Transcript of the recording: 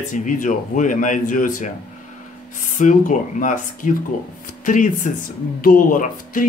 Этим видео вы найдете ссылку на скидку в $30.